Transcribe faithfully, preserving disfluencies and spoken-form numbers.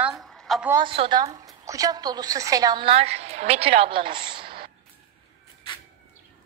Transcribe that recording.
Aboaso'dan kucak dolusu selamlar, Betül ablanız.